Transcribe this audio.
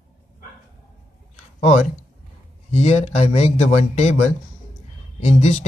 Or here I make the one table. In this